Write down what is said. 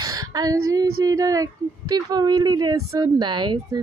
And she, like, people really, they're so nice.